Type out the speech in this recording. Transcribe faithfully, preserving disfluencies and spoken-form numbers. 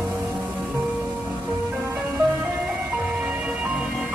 (no speech)